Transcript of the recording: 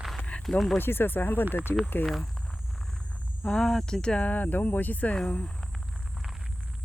너무 멋있어서 한 번 더 찍을게요. 아, 진짜 너무 멋있어요.